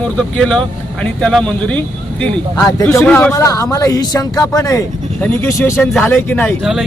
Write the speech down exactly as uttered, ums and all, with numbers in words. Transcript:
केलं आणि त्याला मंजुरी दिली. हा, त्याच्यामुळे दुसरी गोष्ट- आम्हाला आम्हाला ही शंका पण आहे का निगोशिएशन झालंय की नाही. झालंय.